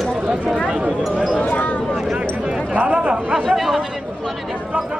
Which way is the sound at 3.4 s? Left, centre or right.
Centre.